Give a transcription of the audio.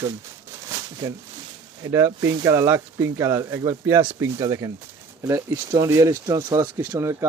দেখেন, এটা pink colour, lux pink colour, একবার পিঁয়াজ পিঙ্কটা দেখেন। এটা stone, real stone, Swarovski স্টোনের।